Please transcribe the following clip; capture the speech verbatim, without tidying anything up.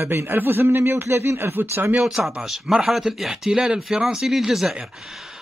بين ألف وثمانمئة وثلاثين ألف وتسعمئة وتسعة عشر، مرحلة الاحتلال الفرنسي للجزائر.